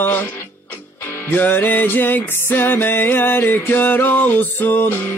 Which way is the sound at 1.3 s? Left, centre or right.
Left.